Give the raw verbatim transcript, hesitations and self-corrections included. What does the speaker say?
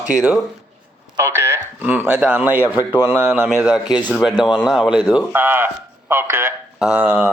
Year. Okay. అయితే అన్న effect వలన, నా మీద కేసులు పెట్టడం వలన అవ్వలేదు. ఆ, ఓకే. ఆ,